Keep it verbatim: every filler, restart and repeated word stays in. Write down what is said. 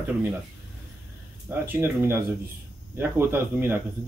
Luminat. Da? Cine luminează visul? Ia căutați lumina, că.